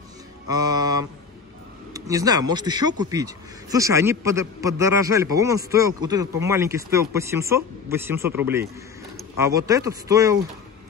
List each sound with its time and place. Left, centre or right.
0.5 s mantra: centre
2.0 s speech: centre